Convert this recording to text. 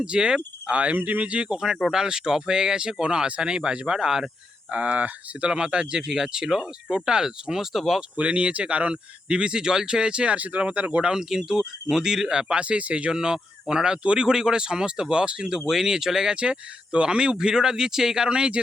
যে MD music ওখানে total stop হয়ে গেছে, কোনো আশা নেই বাজবার। আর শীতলা মাতার যে ফিগার ছিল টোটাল সমস্ত বক্স খুলে নিয়েছে, কারণ ডিবিসি জল ছেড়েছে আর শীতলা মাতার গোডাউন কিন্তু নদীর পাশেই, সেই জন্য ওনারা তড়িঘড়ি করে সমস্ত বক্স কিন্তু বয়ে নিয়ে চলে গেছে। তো আমি ভিডিওটা দিচ্ছি এই কারণেই যে।